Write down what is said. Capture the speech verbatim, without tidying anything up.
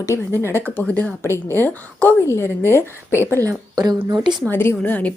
வந்து நடக்க போகுது அப்படின்னு கோவிலிருந்து பேப்பரில் ஒரு நோட்டீஸ் மாதிரி ஒன்று அனுப்பி.